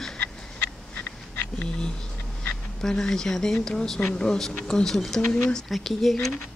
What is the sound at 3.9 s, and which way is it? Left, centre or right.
Speech, left.